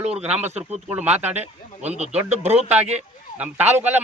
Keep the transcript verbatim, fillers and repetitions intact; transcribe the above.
ಗ್ರಾಮಸ್ಥರು ಕೂತ್ಕೊಂಡು ಮಾತಾಡಿ ಒಂದು ದೊಡ್ಡ ಬೃಹತ್ತಾಗಿ ನಮ್ಮ ತಾಲೂಕಲ್ಲೇ.